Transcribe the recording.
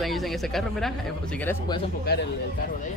Dicen ese carro, mira, si quieres puedes enfocar el carro de ella.